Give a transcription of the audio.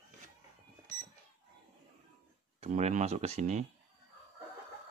Kemudian masuk ke sini.